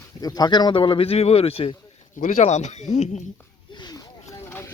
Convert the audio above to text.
ফাঁকের মধ্যে বলে বিজিবি বয়ে রয়েছে, গুলি চালান।